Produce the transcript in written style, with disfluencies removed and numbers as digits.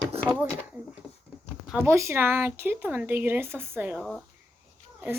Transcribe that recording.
갑옷이랑 캐릭터 만들기로 했었어요. 그래서.